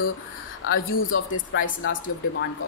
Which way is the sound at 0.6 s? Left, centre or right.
Left.